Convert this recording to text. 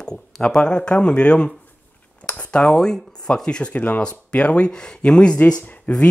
А пока мы берем второй, фактически для нас первый, и мы здесь видим.